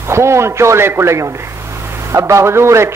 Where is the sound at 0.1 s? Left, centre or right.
Right.